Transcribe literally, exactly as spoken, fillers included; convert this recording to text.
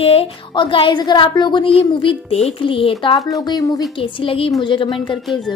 और गाइज अगर आप लोगों ने ये मूवी देख ली है तो आप लोगों को ये मूवी कैसी लगी मुझे कमेंट करके।